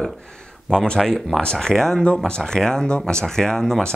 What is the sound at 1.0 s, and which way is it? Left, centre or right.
Speech, centre.